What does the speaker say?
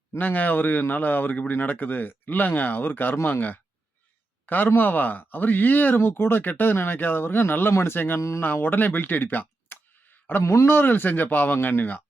என்னங்க அவருக்கு இப்படி நடக்குது? இல்லைங்க, அவர் கர்மாங்க. கர்மாவா? அவர் ஈ எறும்பு கூட கெட்டது நினைக்காதவருங்க, நல்ல மனுஷங்கன்னு நான் உடனே பெல்ட் அடிப்பேன். அட முன்னோர்கள் செஞ்ச பாவங்கன்னுவான்.